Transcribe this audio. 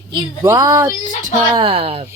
Bath tub.